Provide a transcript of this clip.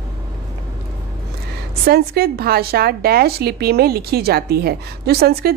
संस्कृत भाषा डैश लिपि में लिखी जाती है। जो संस्कृत